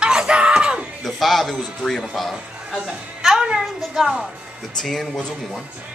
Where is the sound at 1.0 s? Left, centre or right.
Centre.